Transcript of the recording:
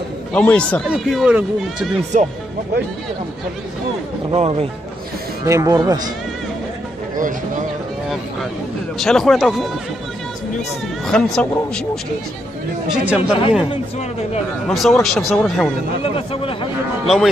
اللهم يسر. هذا كيقول نقول تبي السوق ما بغيتش. 44 باين بورباس. شحال أخويا عطاوك؟ واخا نصوروا ماشي مشكل، ماشي انت مضربين، ما مصوركش، مصور الحول. اللهم.